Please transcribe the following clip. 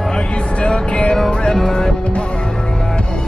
Are you stuck in a red light with a marker light?